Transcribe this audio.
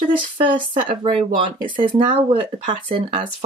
After this first set of row 1, it says now work the pattern as